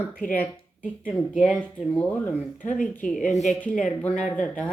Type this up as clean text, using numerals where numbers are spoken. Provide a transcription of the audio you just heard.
Pratiktim, gençtim oğlum. Tabii ki öncekiler bunlar da daha.